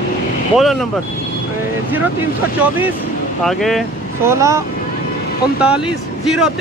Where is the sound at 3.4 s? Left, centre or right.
Centre.